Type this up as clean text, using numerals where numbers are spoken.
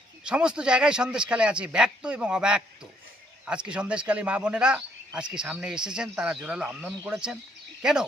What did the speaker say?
সমস্ত জায়গায় সন্দেশখালী আছে, ব্যক্ত এবং অব্যক্ত। আজকে সন্দেশখালী মা বোনেরা আজকে সামনে এসেছেন, তারা জোরালো আন্দোলন করেছেন। কেন?